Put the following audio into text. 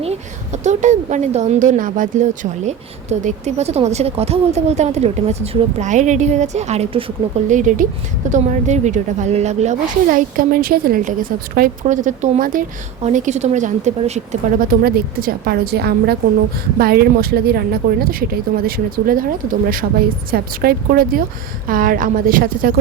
নিয়ে অতটা মানে দ্বন্দ্ব না বাঁধলেও চলে। তো দেখতেই পাচ্ছ তোমাদের সাথে কথা বলতে বলতে আমাদের লোটে মাছের ঝুড়ো প্রায় রেডি হয়ে গেছে, আর একটু শুকনো করলেই রেডি। তো তোমাদের ভিডিওটা ভালো লাগলে অবশ্যই like, comment, share, চ্যানেলটাকে সাবস্ক্রাইব করো, যাতে তোমাদের অনেক কিছু তোমরা জানতে পারো, শিখতে পারো, বা তোমরা দেখতে পারো যে আমরা কোনো বাইরের মশলা দিয়ে রান্না করি না, তো সেটাই তোমাদের সামনে তুলে ধরা। তো তোমরা সবাই সাবস্ক্রাইব করে দিও আর আমাদের সাথে থাকো।